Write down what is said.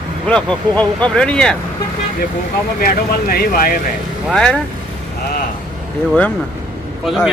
બોલો, ખોખા ખોખા રહ્યો ને યાર. એ ખોખામાં મેઠો માલ નહીં, વાયર હે. વાયર. હા. એવું એમ ને? પછી.